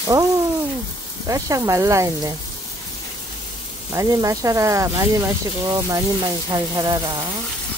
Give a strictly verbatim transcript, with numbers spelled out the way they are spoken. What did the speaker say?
어, 바싹 말라있네. 많이 마셔라. 많이 마시고 많이 많이 잘 자라라.